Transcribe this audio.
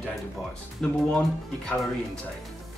Device. Number one, your calorie intake.